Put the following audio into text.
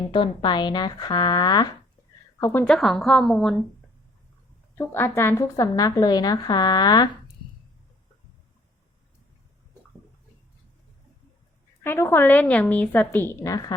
ต้นไปนะคะ ขอบคุณเจ้าของข้อมูล ทุกอาจารย์ทุกสำนักเลยนะคะ ให้ทุกคนเล่นอย่างมีสตินะคะ